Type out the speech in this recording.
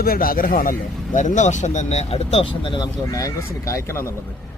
പേരുടെ ആഗ്രഹമാണല്ലോ വരുന്ന വർഷം തന്നെ, അടുത്ത വർഷം തന്നെ നമുക്ക് മാംഗോസ്റ്റിൻ കായ്ക്കണം എന്നുള്ളത്.